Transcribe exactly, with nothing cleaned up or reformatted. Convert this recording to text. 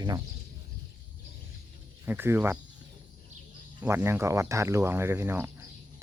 พี่น้อง นี่คือวัด วัดหยังก็วัดธาตุหลวงเลยเด้อพี่น้อง.